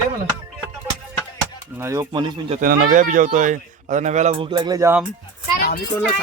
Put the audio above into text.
नाही, मनीष पण जेवतोय ना, नव्या बी जेवतोय. आता नव्याला भूक लागले जाम. आम्ही कोणाला.